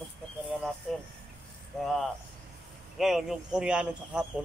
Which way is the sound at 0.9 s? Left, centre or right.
Centre.